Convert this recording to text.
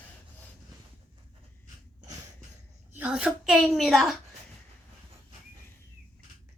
6개입니다.